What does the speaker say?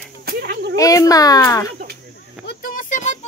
Emma.